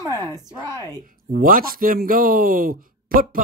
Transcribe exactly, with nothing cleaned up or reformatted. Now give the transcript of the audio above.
Thomas, right. Watch them go. Put, put.